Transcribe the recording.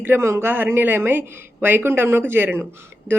శీఘ్రముగా హరినిలయమై వైకుంఠమునకు చేరెను.